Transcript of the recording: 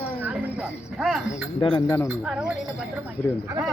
இந்தாண்ணே இந்தாண்ணே ஒன்று இப்படி வந்து.